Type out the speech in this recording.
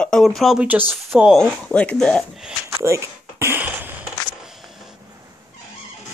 I would probably just fall like that. Like.